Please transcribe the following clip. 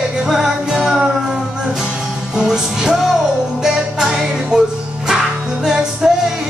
And my gun. It was cold that night, it was hot the next day.